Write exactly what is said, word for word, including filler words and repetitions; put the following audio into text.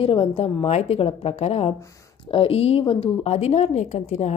ಇರುವಂಥ ಮಾಹಿತಿಗಳ ಪ್ರಕಾರ ಈ ಒಂದು ಹದಿನಾರನೇ ಕಂತಿನ.